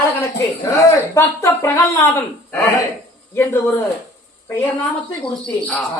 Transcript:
பாலகனுக்கு பக்த பிரகலாதன் என்று ஒரு பெயர் நாமத்தை கொடுத்தேன்.